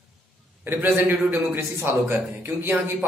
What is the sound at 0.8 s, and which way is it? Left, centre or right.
A man's voice, right.